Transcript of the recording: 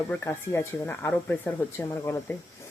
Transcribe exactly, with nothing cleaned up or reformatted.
তারপর কাশি আছে, মানে আরও প্রেসার হচ্ছে আমার গলাতে।